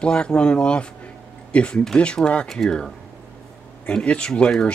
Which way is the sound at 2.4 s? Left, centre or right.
Centre.